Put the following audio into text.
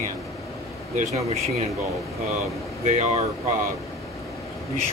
There's no machine involved. They are. You